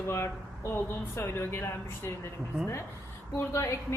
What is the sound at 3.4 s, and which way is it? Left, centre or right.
Speech, left.